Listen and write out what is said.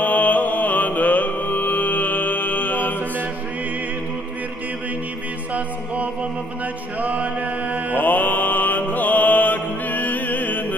Небес. Возлежит, утвердивый небеса словом в начале. Панаклинет.